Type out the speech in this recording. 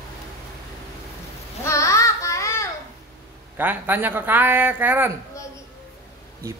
Ah, KL. Tanya ke Karen. Ih,